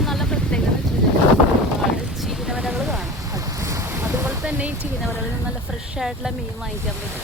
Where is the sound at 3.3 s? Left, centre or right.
Right.